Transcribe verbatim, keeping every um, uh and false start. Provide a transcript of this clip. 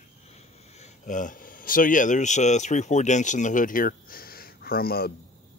Uh, so yeah, there's uh, three, four dents in the hood here from uh,